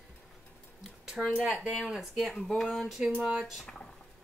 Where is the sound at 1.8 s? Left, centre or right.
Centre.